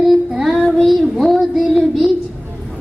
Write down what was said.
Травы и воды любить.